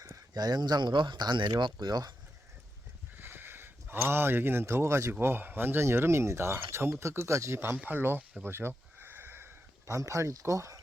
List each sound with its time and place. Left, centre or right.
0.3 s speech: right
3.2 s speech: right
7.6 s speech: right
8.4 s a sound: right